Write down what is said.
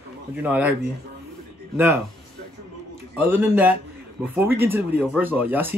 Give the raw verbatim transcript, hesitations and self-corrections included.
But you know how that be. Now, other than that, before we get into the video, first of all, y'all see